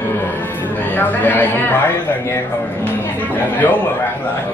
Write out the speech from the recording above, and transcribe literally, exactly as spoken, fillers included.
Này dài cũng khoái tao nghe không. Vốn mà bạn lại.